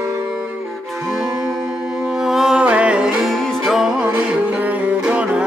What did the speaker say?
Tu eis Domine.